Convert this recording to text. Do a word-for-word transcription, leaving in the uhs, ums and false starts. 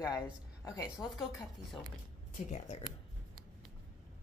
Guys. Okay, so let's go cut these open together.